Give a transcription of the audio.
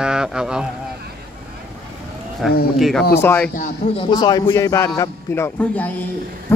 เอา เมื่อกี้กับผู้ซอย ผู้ใหญ่บ้านครับพี่น้อง ผู้ใหญ่